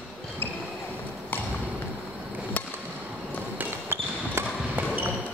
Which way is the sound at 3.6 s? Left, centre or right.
Right.